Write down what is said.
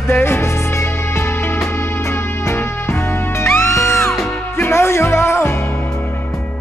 Davis. You know you're wrong.